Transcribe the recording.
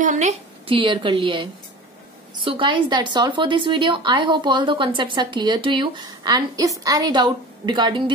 हमने clear कर लिया है। So guys, that's all for this video. I hope all the concepts are clear to you, and if any doubt regarding